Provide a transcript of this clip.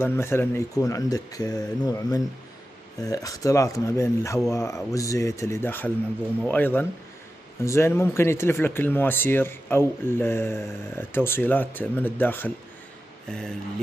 مثلا يكون عندك نوع من اختلاط ما بين الهواء والزيت اللي داخل المنظومة، وأيضا زين ممكن يتلف لك المواسير أو التوصيلات من الداخل.